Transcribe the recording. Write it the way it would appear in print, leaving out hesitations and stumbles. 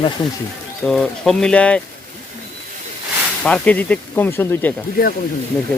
আমরা শুনছি তো সব মিলায় পার কেজিতে কমিশন 2 টাকা। 2 টাকা কমিশন।